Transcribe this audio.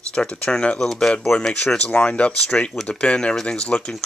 Start to turn that little bad boy, make sure it's lined up straight with the pin, everything's looking